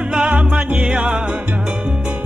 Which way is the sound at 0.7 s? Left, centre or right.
Right.